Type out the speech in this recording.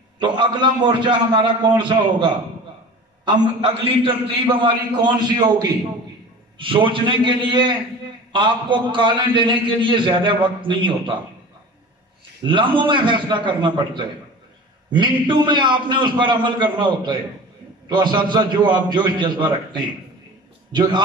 तो अगला मोर्चा हमारा कौन सा होगा, हम अगली तरतीब हमारी कौन सी होगी, सोचने के लिए आपको कॉलें देने के लिए ज्यादा वक्त नहीं होता, लम्हों में फैसला करना पड़ता है, मिनटों में आपने उस पर अमल करना होता है। तो असातिज़ा, जो आप जोश जज्बा रखते हैं, जो।